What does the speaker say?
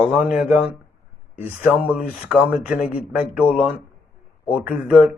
Alanya'dan İstanbul istikametine gitmekte olan 34.